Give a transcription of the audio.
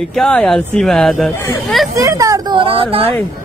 क्या यार सीमा यादव, मेरा सिर दर्द हो रहा था। भाई।